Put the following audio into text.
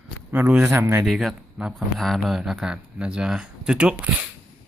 ไม่รู้จะทำไงดีก็รับคำท้าเลยละกันนะจ๊ะจุจุ